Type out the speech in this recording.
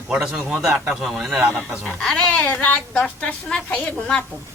কটার সময় ঘুমাতো? 8টার সময় মনে হয় না, রাত 8টার সময়। আরে রাত 10টার সময় খাইয়ে ঘুমাতো।